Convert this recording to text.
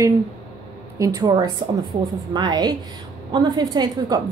In Taurus on the 4th of May. On the 15th, we've got